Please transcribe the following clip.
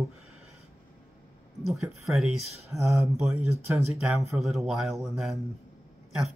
look at Freddy's, but he just turns it down for a little while, and then after.